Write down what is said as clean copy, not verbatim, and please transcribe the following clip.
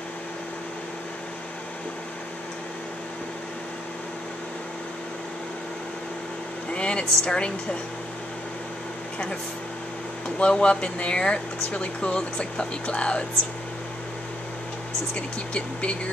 And it's starting to kind of blow up in there. It looks really cool. It looks like puffy clouds. This is going to keep getting bigger.